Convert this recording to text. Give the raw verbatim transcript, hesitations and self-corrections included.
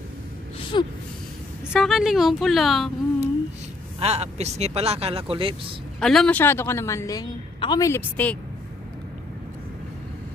Sa akin, Ling, oh, pula. Mm. Ah, pisngi pala. Akala ko lips. Alam, masyado ka naman, Ling. Ako may lipstick.